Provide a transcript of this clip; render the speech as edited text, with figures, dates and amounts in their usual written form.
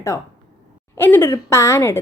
കേട്ടോ. എന്നിട്ടൊരു പാൻ എടുത്ത്.